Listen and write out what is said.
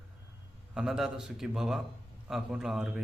అన్నదాత సుఖీభవ అకౌంట్లో 6,000.